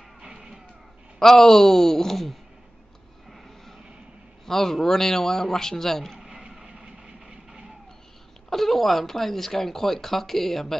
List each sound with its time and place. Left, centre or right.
0.2 s music: centre
1.2 s speech: centre
3.3 s vehicle: centre
4.5 s speech: centre
6.1 s vehicle: centre
8.5 s speech: centre